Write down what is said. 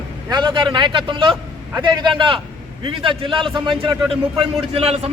యాదవ్ గారి నాయకత్వంలో, అదేవిధంగా వివిధ జిల్లాలకు సంబంధించినటువంటి 33 జిల్లాలకు.